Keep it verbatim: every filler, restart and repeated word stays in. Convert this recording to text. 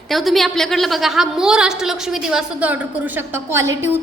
तेव्हा तुम्ही आपल्याकडलं बघा, हा मोर अष्टलक्ष्मी दिवा सुद्धा ऑर्डर करू शकता. क्वालिटी.